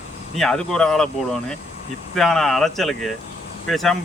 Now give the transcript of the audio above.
நீ அதுக்கு ஒரு ஆளை போடணும். இத்தனை அலைச்சலுக்கு பேசாமல்.